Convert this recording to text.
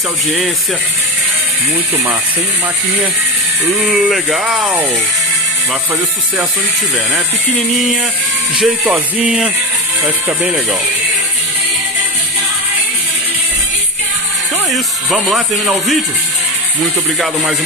Audiência. Muito massa, hein? Maquininha legal. Vai fazer sucesso onde tiver, né? Pequenininha, jeitosinha, vai ficar bem legal. Então é isso. Vamos lá terminar o vídeo? Muito obrigado mais uma